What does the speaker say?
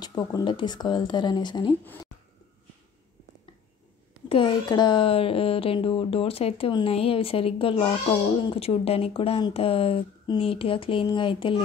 మర్చిపోకుండా తీసుకువెళ్తారు అనేసి అని. ఇంకా ఇక్కడ రెండు డోర్స్ అయితే ఉన్నాయి, అవి సరిగ్గా లాక్ అవ్వవు. ఇంకా చూడ్డానికి కూడా అంత నీట్గా క్లీన్గా అయితే.